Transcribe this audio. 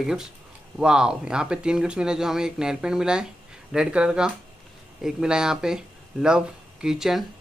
Gifts. वाह, यहाँ पे 3 गिफ्ट्स मिले, जो हमें एक नेल पेंट मिला है रेड कलर का, एक मिला है यहाँ पे लव किचन।